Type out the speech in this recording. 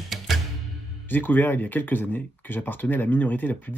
J'ai découvert il y a quelques années que j'appartenais à la minorité la plus